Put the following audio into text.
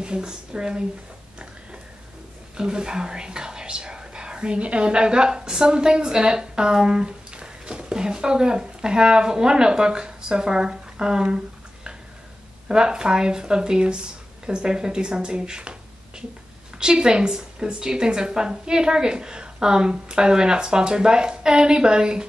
Because really overpowering colors are overpowering. And I've got some things in it. I have, oh god, I have one notebook so far. I bought 5 of these because they're 50 cents each. Cheap, cheap things, because cheap things are fun. Yay, Target. By the way, not sponsored by anybody.